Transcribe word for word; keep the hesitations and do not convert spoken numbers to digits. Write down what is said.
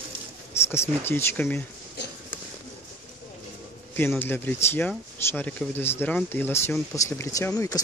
С косметичками. Пена для бритья, шариковый дезодорант и лосьон после бритья. Ну и косметичка.